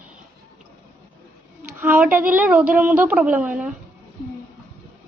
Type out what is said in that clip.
হাওয়াটা দিলে রোদের মধ্যেও প্রবলেম হয় না।